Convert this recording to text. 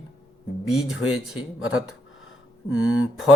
বীজ হয়েছে, অর্থাৎ ফল।